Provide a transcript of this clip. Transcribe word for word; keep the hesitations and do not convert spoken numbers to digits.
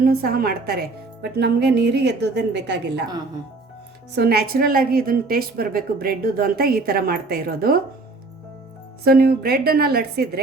ಸಹ ಮಾಡ್ತಾರೆ, ಬಟ್ ನಮಗೆ ನೀರಿಗೆ ಎದ್ದೋದೇನು ಬೇಕಾಗಿಲ್ಲ. ಹಾಂ ಹಾಂ ಸೊ ನ್ಯಾಚುರಲ್ ಆಗಿ ಇದನ್ನ ಟೇಸ್ಟ್ ಬರಬೇಕು ಬ್ರೆಡ್ದು ಅಂತ ಈ ಥರ ಮಾಡ್ತಾ ಇರೋದು. ಸೊ ನೀವು ಬ್ರೆಡ್ಡನ್ನು ಲಟ್ಸಿದ್ರೆ.